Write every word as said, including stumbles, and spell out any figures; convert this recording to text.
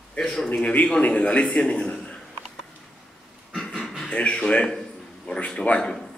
Eso nin é Vigo, nin é Galicia, nin é nada. Eso é o restoballo.